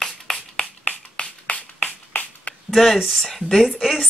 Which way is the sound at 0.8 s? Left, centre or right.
Left.